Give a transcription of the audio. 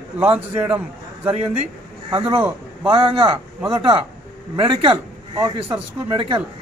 Launch చేయడం జరిగింది. అందులో భాగంగా మొదట మెడికల్ ఆఫీసర్స్కు మెడికల్.